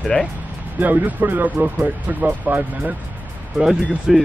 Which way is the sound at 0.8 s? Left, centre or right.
Right.